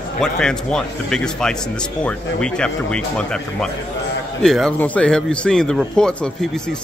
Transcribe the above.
What fans want, the biggest fights in the sport, week after week, month after month. Yeah, I was going to say, have you seen the reports of PBC?